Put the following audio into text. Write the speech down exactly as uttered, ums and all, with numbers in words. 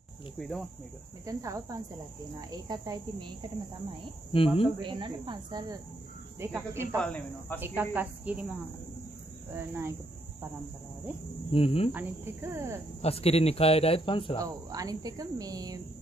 ලොකු ඉඩමක් මේක. මෙතන තව පන්සලක් තියෙනවා. ඒකත් අයිති මේකටම තමයි. හ්ම්. ඒ වුණාට පන්සල් දෙකක් දෙකකින් පාලනය වෙනවා. එකක් අස්ගිරි මහා නායක පරම්පරාවේ. හ්ම්. අනිත් එක අස්ගිරි නිකායට අයිති පන්සලක්. ඔව්, අනිත් එක මේ.